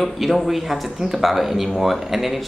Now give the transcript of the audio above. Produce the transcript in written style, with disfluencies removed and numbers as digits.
You don't really have to think about it anymore, and then it